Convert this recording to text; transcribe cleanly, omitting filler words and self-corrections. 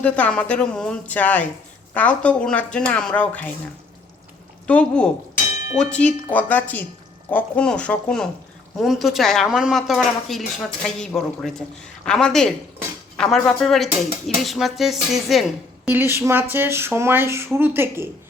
তো আমাদেরও মন চায়, তাও তো ওনার জন্য আমরাও খাই না। তবুও কচিত কদাচিৎ কখনো সখনো মন তো চায়। আমার মা তো আবার আমাকে ইলিশ মাছ খাইয়েই বড় করেছে। আমার বাপের বাড়িতে ইলিশ মাছের সিজন, ইলিশ মাছের সময় শুরু থেকে।